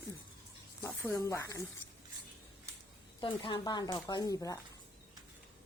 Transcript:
มะเฟืองหวาน ต้นข้างบ้านเราก็มีไปละ